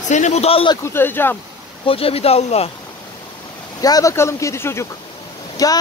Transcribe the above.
Seni bu dalla kurtaracağım. Koca bir dalla. Gel bakalım kedi çocuk. Gel.